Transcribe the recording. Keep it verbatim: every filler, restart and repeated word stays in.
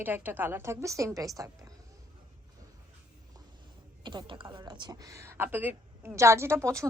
এটা একটা কালার থাকবে, সেম প্রাইস থাকবে। এটা একটা কালার আছে, আপনাদের যার যেটা পছন্দ।